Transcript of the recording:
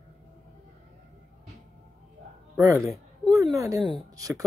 Riley, we're not in Chicago.